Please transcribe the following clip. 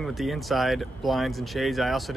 With the inside blinds and shades, I also